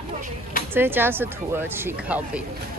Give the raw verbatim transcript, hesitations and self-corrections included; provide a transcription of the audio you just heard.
这家是土耳其烤饼。